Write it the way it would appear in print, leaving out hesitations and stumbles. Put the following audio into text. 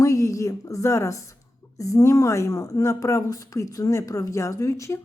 Ми її зараз знімаємо на праву спицю, не пров'язуючи.